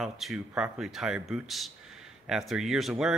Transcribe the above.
How to properly tie your boots after years of wearing.